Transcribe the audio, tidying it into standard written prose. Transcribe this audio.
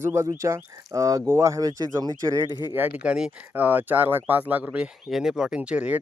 आजूबाजूच्या गोवा हायवेचे जमिनीचे रेट हे या ठिकाणी 4 लाख 5 लाख रुपये NA प्लॉटिंगचे रेट.